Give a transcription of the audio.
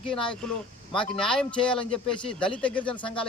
నాయకులు మాకు న్యాయం చేయాలని చెప్పేసి దళిత గిరిజన సంఘాల.